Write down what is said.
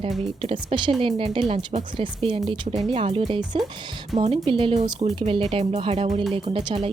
Ravi. Today special ఏంటంటే lunch box recipe అండి. చూడండి, ఆలూ రైస్. మార్నింగ్ పిల్లలు స్కూల్కి వెళ్ళే టైంలో హడావుడి లేకుండా చాలా